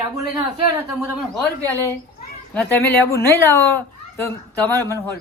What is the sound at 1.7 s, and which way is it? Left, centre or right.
Speech, centre.